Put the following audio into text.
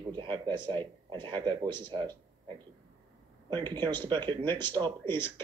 To have their say and to have their voices heard. Thank you. Thank you, Councillor Beckett. Next up is